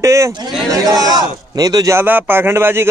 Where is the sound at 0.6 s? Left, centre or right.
Right.